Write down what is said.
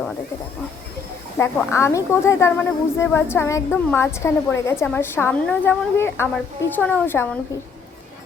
তোমাদেরকে। দেখো দেখো আমি কোথায়, তার মানে বুঝতেই পারছো, আমি একদম মাঝখানে পড়ে গেছি। আমার সামনেও যেমন ভিড়, আমার পিছনেও তেমন ভিড়।